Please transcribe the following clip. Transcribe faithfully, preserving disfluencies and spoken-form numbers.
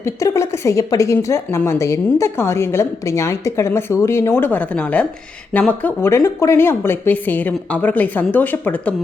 பித்ருக்களுக்கு செய்யப்படுகின்ற நம்ம அந்த எந்த காரியங்களும் இப்படி ஞாயிற்றுக்கிழமை சூரியனோடு வரதுனால நமக்கு உடனுக்குடனே அவங்களை போய் சேரும், அவர்களை சந்தோஷப்படுத்தும்.